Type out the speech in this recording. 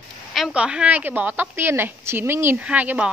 Em có hai cái bó tóc tiên này, 90.000 hai cái bó.